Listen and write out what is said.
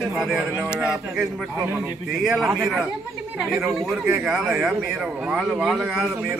అదే అప్లికేషన్ పెట్టుకోమను చెయ్యాలా. మీరు ఊరికే కాదయ్యా, మీరు వాళ్ళు కాదు, మీరు.